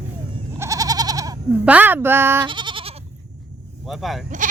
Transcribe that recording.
বাবা। ভয় পায়।